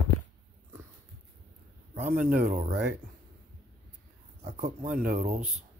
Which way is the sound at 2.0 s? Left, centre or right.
Right.